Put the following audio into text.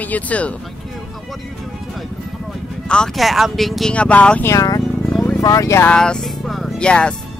You too. Thank you. And what are you doing tonight? Come right. Okay, I'm thinking about here. Oh, for yes. Bar. Yes.